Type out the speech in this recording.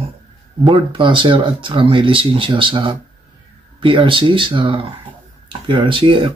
Board passer at saka may lisensya sa PRC.